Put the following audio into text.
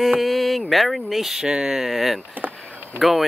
Marination. Going.